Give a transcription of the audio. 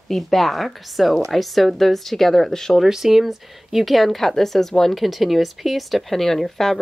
the back. So I sewed those together at the shoulder seams. You can cut this as one continuous piece depending on your fabric.